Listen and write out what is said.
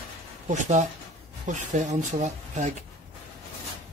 Push that, push fit onto that peg.